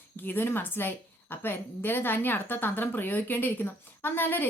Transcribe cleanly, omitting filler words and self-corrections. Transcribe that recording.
ഗീതുവിന് മനസ്സിലായി. അപ്പൊ എന്തേലും തന്നെ അടുത്ത തന്ത്രം പ്രയോഗിക്കേണ്ടിയിരിക്കുന്നു. എന്നാലും.